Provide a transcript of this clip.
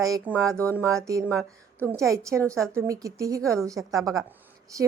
एक माळ, दोन माळ, तीन माळ, तुमच्या इच्छेनुसार तुम्ही कितीही करू शकता. बघा.